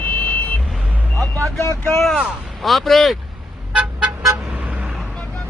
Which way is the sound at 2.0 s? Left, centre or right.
Centre.